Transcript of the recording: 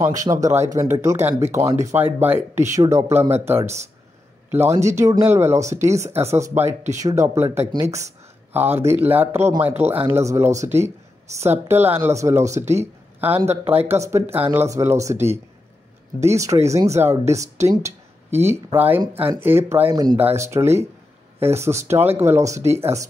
Function of the right ventricle can be quantified by tissue Doppler methods. Longitudinal velocities assessed by tissue Doppler techniques are the lateral mitral annulus velocity, septal annulus velocity, and the tricuspid annulus velocity. These tracings have distinct E prime and A prime in diastole, a systolic velocity S